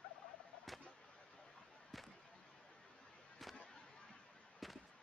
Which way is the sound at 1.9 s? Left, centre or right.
Centre.